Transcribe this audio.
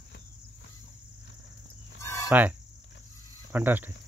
Fire. Fantastic.